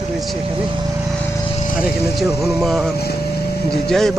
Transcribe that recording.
রয়েছে এখানে। আর এখানে হচ্ছে হনুমান জি, জয়।